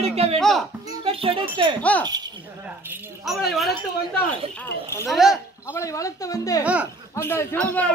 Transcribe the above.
வேண்டும். பெற்றெடுத்து அவளை வளர்த்து வந்தால், அவளை வளர்த்து வந்து அந்த சிவ.